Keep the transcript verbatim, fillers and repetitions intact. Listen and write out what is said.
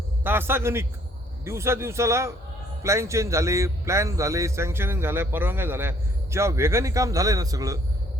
तासागणिक दिवसा दिवसाला plan change झाले, प्लॅन झाले, सँक्शनिंग झालं, परवानग्या झाल्या, ज्या वेगाने काम झालं ना सगळं.